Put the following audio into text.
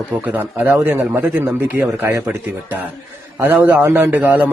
போக்குதான். அதாவது எங்கள் மதத்தின் நம்பிக்கையை அவர் காயப்படுத்தி விட்டார். அதாவது ஆண்டாண்டு காலம்.